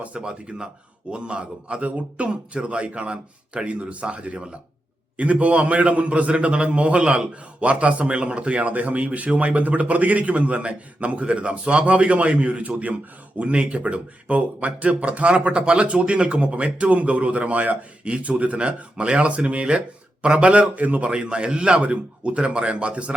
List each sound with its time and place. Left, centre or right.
0.0 s speech: right
21.1 s speech: right